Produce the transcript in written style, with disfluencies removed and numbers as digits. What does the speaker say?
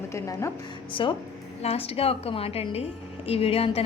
నమ్ముతున్నాను. సో లాస్ట్గా ఒక్క మాట అండి, ఈ వీడియో అంతా.